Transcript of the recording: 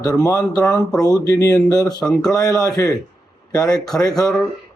ધર્માંતરણ પ્રવૃત્તિની અંદર સંકળાયેલા છે, ત્યારે ખરેખર.